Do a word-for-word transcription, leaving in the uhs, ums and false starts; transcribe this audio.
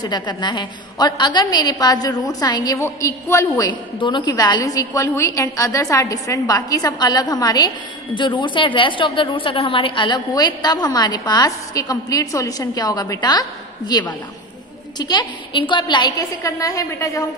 Consider करना है। और अगर मेरे पास जो रूट्स आएंगे वो इक्वल हुए, दोनों की वैल्यूज इक्वल हुई and others are different, बाकी सब अलग हमारे जो रूट्स हैं, rest of the roots अगर हमारे अलग हुए, तब हमारे पास इसके कंप्लीट सॉल्यूशन क्या होगा बेटा, ये वाला। ठीक है, इनको अप्लाई कैसे करना है बेटा, जब हम।